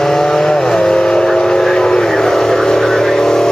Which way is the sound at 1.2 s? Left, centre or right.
Centre.